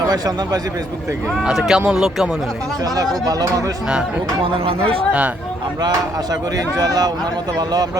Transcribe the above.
সবাই সন্ধান পাইছি ফেসবুক থেকে। আচ্ছা, কেমন লোক, কেমন উনি? ইনশাআল্লাহ খুব ভালো মানুষ, খুব মনের মানুষ। আমরা আশা করি ইনশাআল্লাহ ওনার মতো ভালো আমরা।